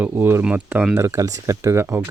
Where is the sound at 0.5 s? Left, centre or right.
Centre.